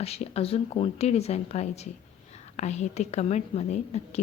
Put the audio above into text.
अशी अजून कोणती डिझाईन पाहिजे आहे ते कमेंटमध्ये नक्की.